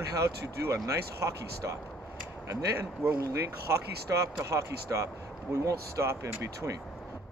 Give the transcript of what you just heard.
How to do a nice hockey stop. And then we'll link hockey stop to hockey stop. We won't stop in between.